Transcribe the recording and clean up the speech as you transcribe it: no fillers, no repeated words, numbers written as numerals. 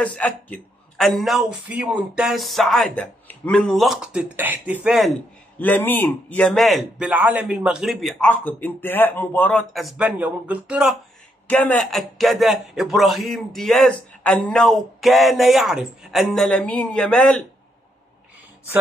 أكد أنه في منتهى السعادة من لقطة احتفال لامين يامال بالعلم المغربي عقب انتهاء مباراة أسبانيا وإنجلترا، كما أكد إبراهيم دياز أنه كان يعرف أن لامين يامال.